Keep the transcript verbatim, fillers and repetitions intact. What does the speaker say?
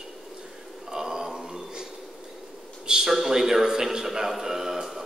Um, certainly there are things about uh,